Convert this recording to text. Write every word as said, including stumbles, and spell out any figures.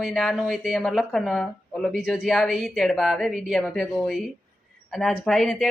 હોય, નાનું હોય તે એમાં લખન, ઓલો બીજો જે આવે એ તેડવા આવે, વિડીયામાં ભેગો હોય ઈ. અને આજ ભાઈને તેડ.